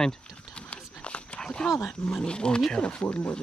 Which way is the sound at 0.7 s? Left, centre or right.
Left.